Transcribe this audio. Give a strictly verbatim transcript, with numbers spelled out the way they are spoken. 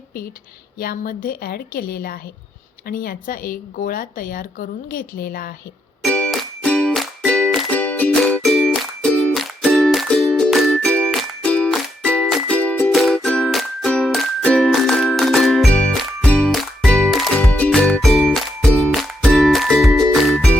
पीठ यामध्ये ॲड केलेलं आहे आणि याचा एक गोळा तयार करून घेतलेला आहे.